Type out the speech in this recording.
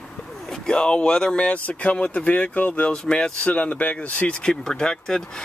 All weather mats that come with the vehicle, those mats sit on the back of the seats, keep them protected.